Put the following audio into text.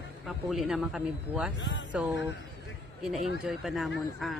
Mapuli naman kami buwas. So, gina-enjoy pa namon ang